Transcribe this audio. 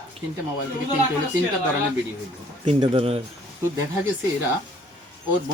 তিনটা মোবাইল থেকে তিনটা হলে তিনটা ধরনের ভিডিও হইল। তিনটা ধরনের। তো দেখা গেছে এরা ওর।